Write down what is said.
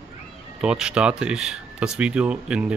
Dort starte ich das Video in dem